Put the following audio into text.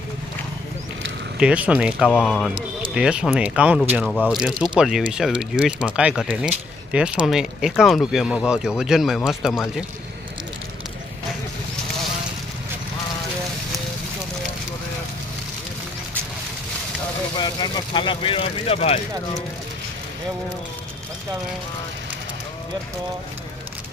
1351, 1351 રૂપિયાનો ભાવ છે. સુપર જેવી છે, જીવીસમાં કાંઈ ઘટે નહીં. 1351 રૂપિયામાં ભાવ છે. વજનમાં મસ્ત માલ છે. ખાલા પીવા બીજા ભાઈ. 90, 95, 1300.